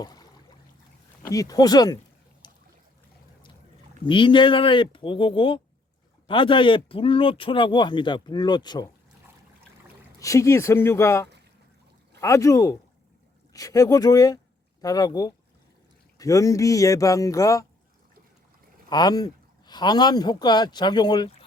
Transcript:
이 톳은 미네랄의 보고고 바다의 불로초라고 합니다. 불로초. 식이섬유가 아주 최고조에 달하고 변비 예방과 암, 항암 효과 작용을.